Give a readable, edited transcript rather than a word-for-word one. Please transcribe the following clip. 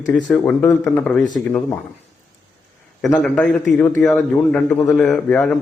തിരിച്ച് 9-ൽ തന്നെ പ്രവേശിക്കുന്നതുമാണ്. എന്നാൽ 2026 ജൂൺ 2 മുതൽ വ്യാഴം